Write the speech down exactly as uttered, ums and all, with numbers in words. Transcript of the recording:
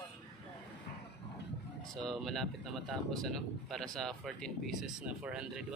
So malapit na matapos ano, para sa fourteen pieces na four hundred.